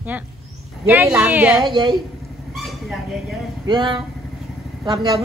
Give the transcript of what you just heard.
Nhá. Vừa đi làm về hay gì? Đi làm về chứ. Chưa không? Làm gần.